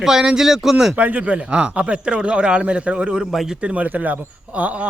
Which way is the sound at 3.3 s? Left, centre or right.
Centre.